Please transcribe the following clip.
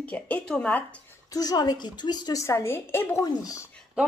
Et tomates, toujours avec les twists salés et brownies. Dans